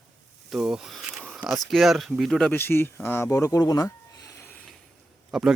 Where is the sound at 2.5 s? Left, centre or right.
Left.